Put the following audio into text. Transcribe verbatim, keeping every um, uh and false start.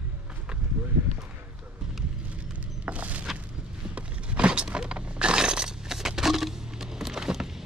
Believe me, sometimes.